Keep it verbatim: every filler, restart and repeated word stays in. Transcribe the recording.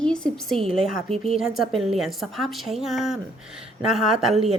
ยี่สิบสี่ เลยค่ะพี่ๆท่านจะเป็นเหรียญสภาพใช้งานนะคะ แต่เหรียญ